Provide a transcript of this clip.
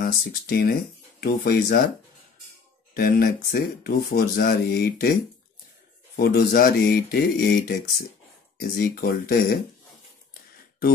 16, 2 5 are 10x, 2 4 are 8, 4 2 are 8, 8x is equal to 2.